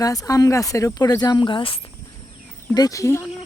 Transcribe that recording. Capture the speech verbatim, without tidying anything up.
গাছ, আম গাছের উপরে জাম গাছ দেখি।